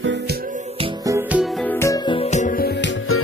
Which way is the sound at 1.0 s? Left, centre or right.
Centre.